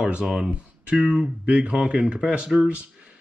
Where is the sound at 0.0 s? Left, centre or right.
Centre.